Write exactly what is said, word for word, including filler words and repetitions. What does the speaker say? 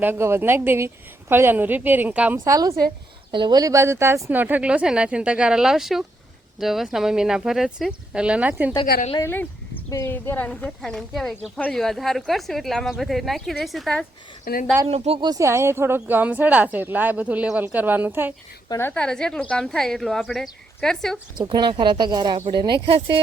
અગાઉ જ નાખી દેવી. ફળિયાનું રિપેરિંગ કામ ચાલુ છે, એટલે ઓલી બાજુ તાસનો ઢગલો છે, નાથીને તગારા લાવશું. જો વસના મમ્મીના ભરે જ છે, એટલે નાથીને તગારા લઈ લઈને બે દેરાણી જેઠાણી એમ કહેવાય કે ફળિયું આજ સારું કરશું, એટલે આમાં બધે નાખી દઈશું તાસ. અને દાળનું ભૂકું છે, અહીંયા થોડોક આમ સડાશે, એટલે આ બધું લેવલ કરવાનું થાય. પણ અત્યારે જેટલું કામ થાય એટલું આપણે કરશું. તો ઘણા ખરા તગારા આપણે નાખ્યા છે.